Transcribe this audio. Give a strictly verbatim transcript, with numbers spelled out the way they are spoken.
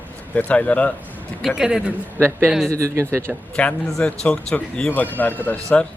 Detaylara dikkat, edin. Dikkat Edin. Rehberinizi düzgün seçin. Kendinize çok çok iyi bakın arkadaşlar.